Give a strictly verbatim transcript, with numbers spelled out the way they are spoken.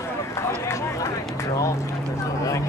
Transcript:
You're all.